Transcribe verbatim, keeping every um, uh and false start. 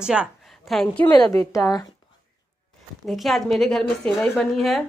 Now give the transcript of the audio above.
अच्छा, thank you मेरा बेटा। देखिए आज मेरे घर में सेवई बनी है।